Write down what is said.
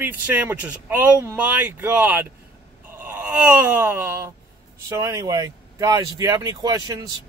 Beef sandwiches. Oh my God. Oh. So anyway, guys, if you have any questions,